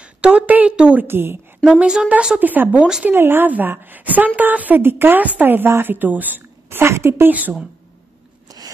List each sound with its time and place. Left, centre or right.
0.0 s a woman's voice: centre
1.0 s a woman's voice: right
1.6 s a woman's voice: centre; by 7.3 s right
8.5 s a sound: right